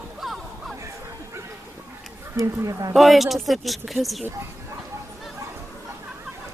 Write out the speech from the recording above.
Dziękuję bardzo. O, jeszcze tyczkę zrobię.